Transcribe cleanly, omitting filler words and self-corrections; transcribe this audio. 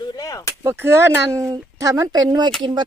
บักเขือนั่น ถ้ามันเป็นหน่วยกินบ่